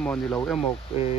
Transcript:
Emaw ni lo emaw.